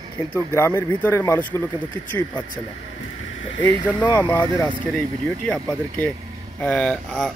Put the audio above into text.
কিন্তু গ্রামের ভিতরের মানুষগুলো কিন্তু কিচ্ছুই পাচ্ছে না। এই জন্য আমাদের আজকের এই ভিডিওটি আপনাদেরকে।